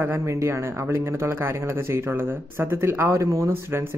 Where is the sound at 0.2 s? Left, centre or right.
Right.